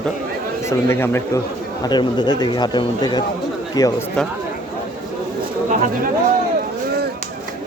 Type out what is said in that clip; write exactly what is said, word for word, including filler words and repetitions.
চলুন দেখি আমরা একটু হাটের মধ্যে যাই, দেখি হাটের মধ্যে কি অবস্থা।